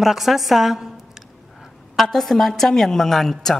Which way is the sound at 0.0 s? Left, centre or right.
Centre.